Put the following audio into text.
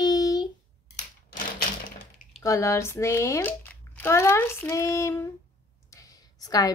Colors name, colors name. Sky.